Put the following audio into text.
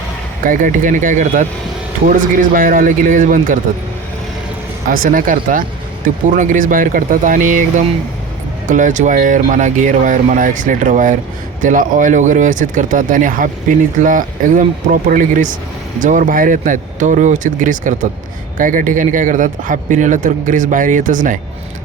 काय काय ठिकाणी काय करतात, थोडंच ग्रीस बाहेर आलं की लगेच बंद करतात. असं न करता ते पूर्ण ग्रीस बाहेर काढतात आणि एकदम क्लच वायर म्हणा, गिअर वायर म्हणा, ॲक्सिलेटर वायर, त्याला ऑइल वगैरे व्यवस्थित करतात आणि हाफ पिनीतला एकदम प्रॉपरली ग्रीस जवळ बाहेर येत नाहीत तोवर व्यवस्थित ग्रीस करतात. काय काय ठिकाणी काय करतात, हाफ पिनीला तर ग्रीस बाहेर येतच नाही.